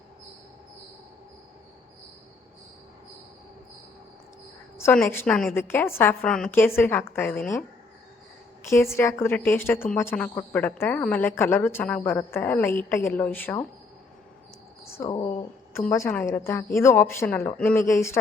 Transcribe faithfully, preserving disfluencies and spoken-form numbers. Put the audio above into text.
So next ನಾನು ಇದಕ್ಕೆ saffron ಕೇಸರಿ ಹಾಕ್ತಾಯಿದ್ದೀನಿ. ಕೇಸರಿ ಹಾಕಿದ್ರೆ ಟೇಸ್ಟೇ ತುಂಬ ಚೆನ್ನಾಗಿ ಕೊಟ್ಬಿಡುತ್ತೆ. ಆಮೇಲೆ ಕಲರು ಚೆನ್ನಾಗಿ ಬರುತ್ತೆ, ಲೈಟಾಗಿ ಯೆಲ್ಲೋಯಿಶು. ಸೊ ತುಂಬ ಚೆನ್ನಾಗಿರುತ್ತೆ. ಇದು ಆಪ್ಷನಲ್ಲು, ನಿಮಗೆ ಇಷ್ಟ.